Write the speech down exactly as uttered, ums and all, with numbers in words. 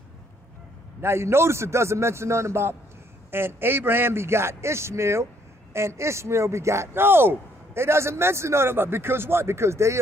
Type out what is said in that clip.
Now you notice it doesn't mention nothing about, and Abraham begot Ishmael, and Ishmael begot, no, it doesn't mention nothing about, because what? Because they